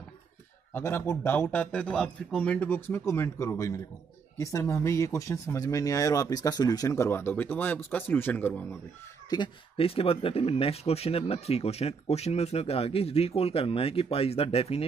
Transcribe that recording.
अगर आपको डाउट आता है तो आप फिर कमेंट बॉक्स में कमेंट करो भाई मेरे को कि सर हमें ये क्वेश्चन समझ में नहीं आया और आप इसका सोल्यूशन करवा दो भाई, तो मैं उसका सोल्यूशन करवाऊंगा भाई, ठीक है। फिर इसके बाद करते हैं नेक्स्ट क्वेश्चन है अपना 3 क्वेश्चन। क्वेश्चन में उसने कहा कि रिकॉल करना है कि pi is the definite.